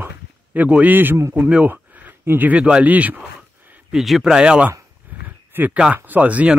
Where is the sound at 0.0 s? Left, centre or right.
Right.